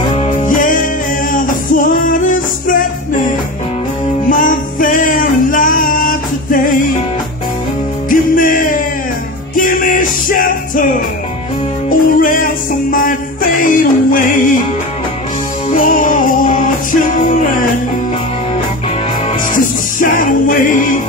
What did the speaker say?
Yeah, the flood is threatening my very life today. Give me shelter, or else I might fade away. Oh, children, it's just a shadow away.